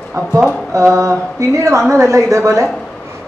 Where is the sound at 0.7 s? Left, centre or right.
Right.